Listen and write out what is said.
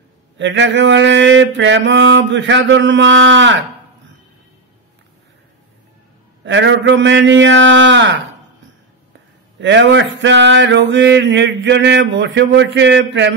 এটাকে বলে প্রেম বিষাদোন্মাদ, এরোটোমেনিয়া। এ অবস্থায় রোগীর নির্জনে বসে বসে প্রেম।